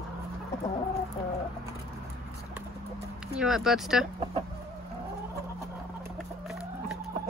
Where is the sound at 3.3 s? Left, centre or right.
Centre.